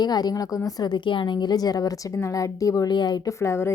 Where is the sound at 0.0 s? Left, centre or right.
Left.